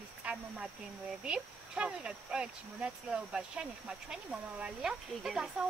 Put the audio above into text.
წარმომადგენლები. ჩვენ ვიღებთ პროექტში მონაწილეობას შენი ხმა ჩვენი მომავალია და.